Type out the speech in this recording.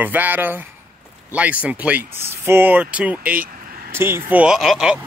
Nevada license plates 428T4.